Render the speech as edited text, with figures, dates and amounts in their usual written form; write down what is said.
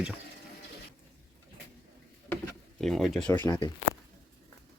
Ito yung audio source natin.